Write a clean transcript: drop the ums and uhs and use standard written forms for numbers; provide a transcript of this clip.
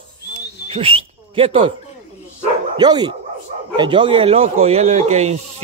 Quietos. Yogi. El Yogi es loco y él es el que.